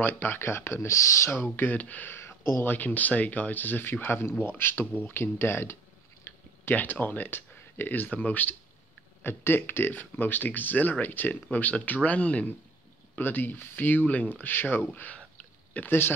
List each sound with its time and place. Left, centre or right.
0.0 s speech: left
0.7 s speech: left
1.3 s speech: left
2.0 s a sound: left
2.6 s speech: left
6.3 s a sound: left
6.7 s speech: left
9.2 s speech: left
13.2 s speech: left
15.8 s speech: left